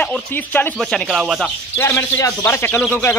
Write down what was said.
और 30-40 बच्चा निकला हुआ था। तो यार मैंने सोचा दोबारा चेक कर लूँ, क्योंकि अगर